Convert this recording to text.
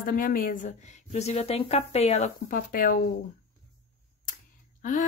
Da minha mesa. Inclusive, até encapei ela com papel. Ah,